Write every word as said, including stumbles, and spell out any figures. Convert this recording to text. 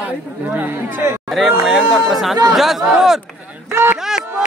अरे मयंक और प्रशांत। जसपुर।